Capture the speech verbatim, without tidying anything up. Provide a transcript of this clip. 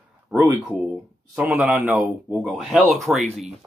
Really cool. Someone that I know will go hella crazy.